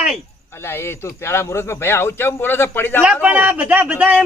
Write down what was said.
અલા, એ તું પેલા મુહૂર્તમાં ભાઈ આવું ચમ બોલો છો? પડી જવાનું. એટલે પણ આ બધા બધા એમ.